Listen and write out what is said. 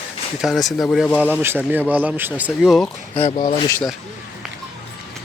Bir tanesini de buraya bağlamışlar. Niye bağlamışlarsa yok. He, bağlamışlar.